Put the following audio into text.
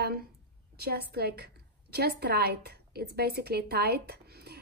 Just right. It's basically tight.